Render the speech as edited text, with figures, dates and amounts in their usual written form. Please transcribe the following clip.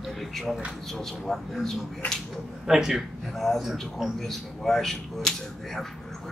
Electronic is also one there, so we have to go there. Thank you. And I asked them to convince me why I should go. He said they have.